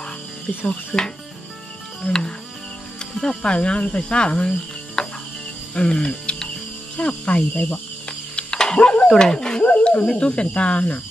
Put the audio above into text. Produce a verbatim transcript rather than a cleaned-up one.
ไปซอกซื้อ อืม ชอบไปนะมันไปซ่าให้ อืม ชอบไปไปบ่ ตัวไหน มันไม่ตู้แฟนตาน่ะ